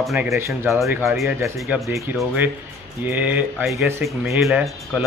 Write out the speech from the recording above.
अपना एग्रेशन ज़्यादा दिखा रही है, जैसे कि आप देख ही रहोगे। ये I guess एक मेल है, कलर।